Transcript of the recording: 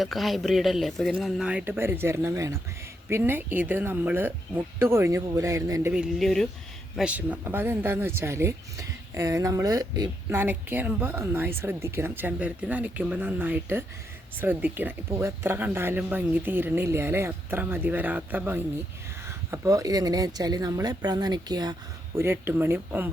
ഇതൊക്കെ ഹൈബ്രിഡല്ലേ, അപ്പോൾ ഇതിന് നന്നായിട്ട് പരിചരണം വേണം. പിന്നെ ഇത് നമ്മൾ മുട്ട് കൊഴിഞ്ഞ് പോലായിരുന്നു എന്റെ വലിയൊരു വിഷമം. അപ്പോൾ അതെന്താണെന്ന് വെച്ചാൽ നമ്മൾ നനയ്ക്കുമ്പോൾ നന്നായി ശ്രദ്ധിക്കണം. ചെമ്പരത്തി നനയ്ക്കുമ്പോൾ നന്നായിട്ട് ശ്രദ്ധിക്കണം. ഇപ്പോൾ എത്ര കണ്ടാലും ഭംഗി തീരണില്ല അല്ലേ, അത്ര മതി വരാത്ത ഭംഗി. അപ്പോൾ ഇതെങ്ങനെയാണെന്ന് വെച്ചാൽ നമ്മൾ എപ്പോഴാണ് നനയ്ക്കുക? ഒരു 8 മണി 9.